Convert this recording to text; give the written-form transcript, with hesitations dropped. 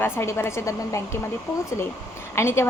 12-12:30च्या दरम्यान बँकेमध्ये पोहोचले आणि तेव्हा.